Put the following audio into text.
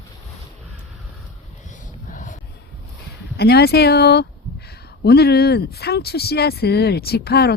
안녕하세요. 오늘은 상추 씨앗을 직파하러